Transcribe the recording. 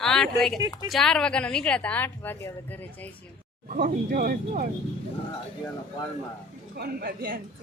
8 વાગે, 4 વાગ્યાના નીકળ્યા હતા, 8 વાગે હવે ઘરે જાય છે. કોણ જોવે? કોનમાં ધ્યાન.